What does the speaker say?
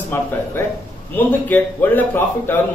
ಮಾಡ್ತಾ ಇದ್ರೆ ಮುಂದಕ್ಕೆ ಒಳ್ಳೆ ಪ್ರಾಫಿಟ್ ಅರ್ನ್.